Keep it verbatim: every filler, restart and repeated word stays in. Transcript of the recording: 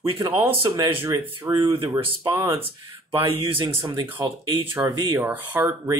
We can also measure it through the response by using something called H R V, or heart rate.